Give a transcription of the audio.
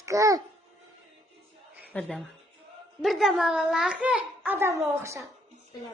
Bir dama. Bir dama vallahi adamga o'xshab.